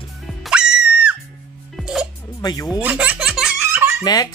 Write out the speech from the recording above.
Ano ba yun? Next.